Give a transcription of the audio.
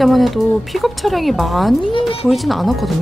때만 해도 픽업 차량이 많이 보이진 않았거든요.